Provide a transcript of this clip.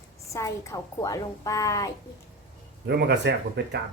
ใส่ข้าวคั่วลงไป เดี๋ยวมันก็แซ่บกว่าเป็ดกาบ